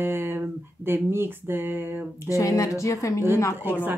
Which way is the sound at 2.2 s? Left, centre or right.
Left.